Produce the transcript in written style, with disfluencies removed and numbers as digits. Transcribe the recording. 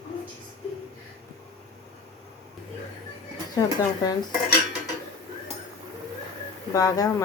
చూద్దాం ఫ్రెండ్స్, బాగా.